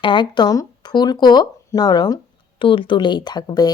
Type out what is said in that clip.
একদম ফুলকো নরম তুলতুলেই থাকবে।